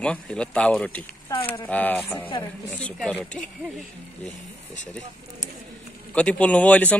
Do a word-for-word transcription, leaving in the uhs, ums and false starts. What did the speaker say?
ल तावा रोटी, आहा सुक्खा रोटी। ए यसरी कति पोल्नुभयो अहिलेसम्म?